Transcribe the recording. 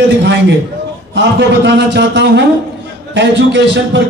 दिखाएंगे। आपको बताना चाहता हूं, एजुकेशन पर।